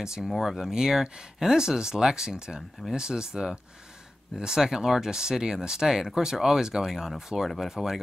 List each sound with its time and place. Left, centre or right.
0.2 s speech: centre